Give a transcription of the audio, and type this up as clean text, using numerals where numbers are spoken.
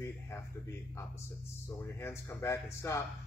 Feet have to be opposites. So when your hands come back and stop,